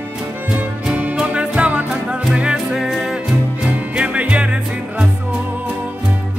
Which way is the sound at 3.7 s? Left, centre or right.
Right.